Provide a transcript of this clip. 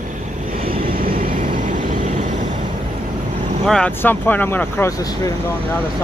All right, at some point I'm gonna cross the street and go on the other side.